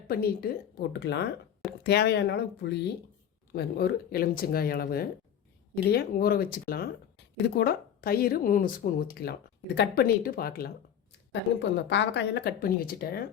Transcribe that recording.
பண்ணிட்டு போட்டுக்கலாம். தேவையான அளவு புளி, ஒரு எலுமிச்சங்காய் அளவு. இதையே ஊற வச்சுக்கலாம். இது கூட தயிர் 3 ஸ்பூன் ஊற்றிக்கலாம். இது கட் பண்ணிவிட்டு பார்க்கலாம். இப்போ இந்த பாவக்காயெல்லாம் கட் பண்ணி வச்சுட்டேன்.